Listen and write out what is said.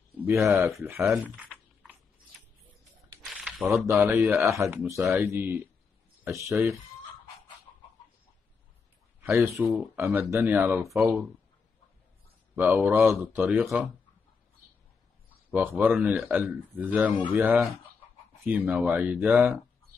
بها في الحال. فرد علي أحد مساعدي الشيخ حيث أمدني على الفور بأوراد الطريقة، وأخبرني الالتزام بها في مواعيدها.